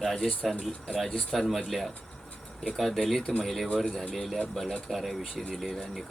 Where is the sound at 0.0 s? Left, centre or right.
Centre.